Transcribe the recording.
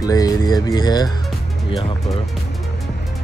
Play area भी है यहाँ पर।